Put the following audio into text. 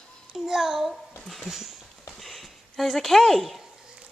No. And he's like, hey.